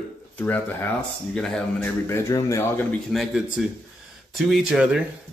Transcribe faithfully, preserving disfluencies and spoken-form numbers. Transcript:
Throughout the house, you're gonna have them in every bedroom. They're all gonna be connected to, to each other.